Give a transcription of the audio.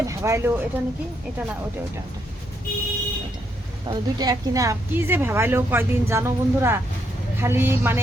ভাবাইলো এটা নাকি, এটা না ওইটা ওইটা ওইটা এটা, তাহলে দুইটা একই না। কি যে ভাবাইলো কয়দিন জানো বন্ধুরা, খালি মানে।